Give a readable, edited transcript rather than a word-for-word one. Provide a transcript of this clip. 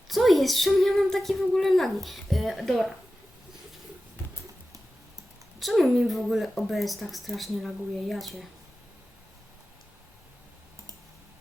Co jest? Czemu ja mam takie w ogóle lagi? Dobra. Czemu mi w ogóle OBS tak strasznie laguje? Ja cię.